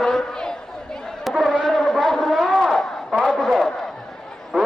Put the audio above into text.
பாத்துக்க.